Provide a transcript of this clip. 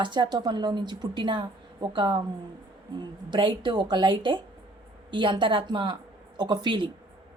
పశ్చాత్తాపంలో నుంచి పుట్టిన ఒక బ్రైట్ ఒక లైటే ఈ అంతరాత్మ ఒక ఫీలింగ్.